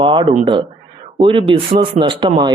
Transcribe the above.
ഒരുപാടുണ്ട്. ഒരു ബിസിനസ് നഷ്ടമായ.